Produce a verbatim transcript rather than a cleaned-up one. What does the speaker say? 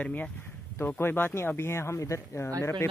गर्मी है तो कोई बात नहीं। अभी है हम इधर, मेरा।